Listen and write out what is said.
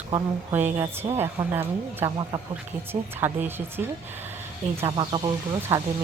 কর্ম হয়ে গেছে, এখন আমি জামা কাপড় কেচে ছাদে এসেছি। এই জামা কাপড়গুলো ছাদে।